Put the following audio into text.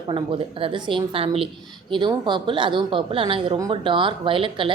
பண்ணும்போது, அதாவது same family, இதுவும் பர்பிள் அதுவும் பர்பிள், ஆனால் இது ரொம்ப dark violet colour.